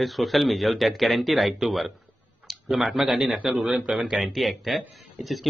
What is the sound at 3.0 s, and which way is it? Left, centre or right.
Speech, centre.